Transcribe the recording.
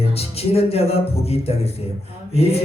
지키는 자가 복이 있다고 했어요. 예수.